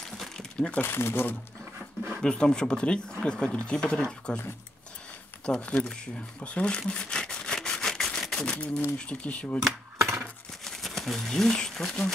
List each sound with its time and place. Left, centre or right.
0.7 s speech: left
2.2 s speech: centre
5.4 s speech: left
6.9 s a sound: centre
8.5 s speech: centre
9.9 s coin: right
10.6 s speech: centre